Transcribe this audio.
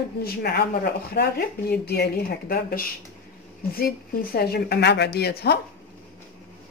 نجمعها مرة أخرى غير باليد ديالي هكذا باش تزيد تنسجم مع بعضياتها.